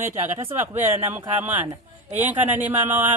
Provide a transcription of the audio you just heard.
Mwetaaga tasobola kubeera na mukamwana eyenkana ne maama.